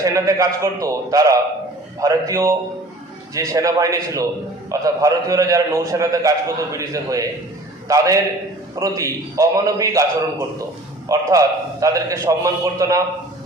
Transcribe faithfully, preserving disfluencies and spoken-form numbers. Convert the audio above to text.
সেনাতে কাজ করতো, তারা ভারতীয় যে সেনাবাহিনী ছিল, অর্থাৎ ভারতীয়রা যারা নৌসেনাতে কাজ করতো ব্রিটিশদের হয়ে, তাদের প্রতি অমানবিক আচরণ করত, অর্থাৎ তাদেরকে সম্মান করতো না।